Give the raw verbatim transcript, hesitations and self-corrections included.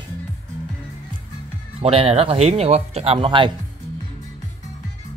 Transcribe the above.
Model này rất là hiếm nha các bác, chất âm nó hay.